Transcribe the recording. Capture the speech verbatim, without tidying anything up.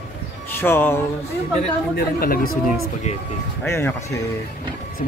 Shawls. Hindi rin, hindi rin pala gusto niya yung spaghetti. Ayaw niya kasi.